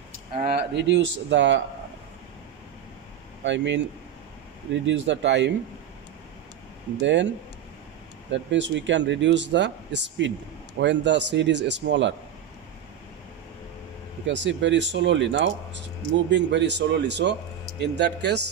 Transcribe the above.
Reduce the time, then that means we can reduce the speed when the seed is smaller. You can see very slowly now, moving very slowly. So in that case